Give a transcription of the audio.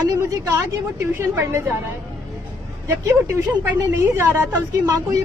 ने मुझे कहा कि वो ट्यूशन पढ़ने जा रहा है, जबकि वो ट्यूशन पढ़ने नहीं जा रहा था। उसकी माँ को ये।